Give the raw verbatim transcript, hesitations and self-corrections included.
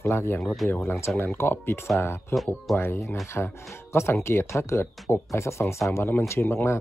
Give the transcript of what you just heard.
รากอย่างรวดเร็ว หลังจากนั้นก็ปิดฝาเพื่ออบไว้นะคะ ก็สังเกตถ้าเกิดอบไปสัก สองสาม วันแล้วมันชื้นมากๆ